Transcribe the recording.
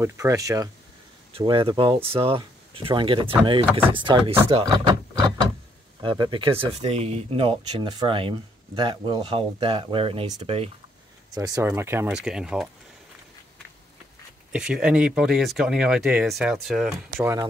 Pressure to where the bolts are to try and get it to move because it's totally stuck. But because of the notch in the frame, that will hold that where it needs to be. So sorry, my camera's getting hot. If anybody has got any ideas how to try and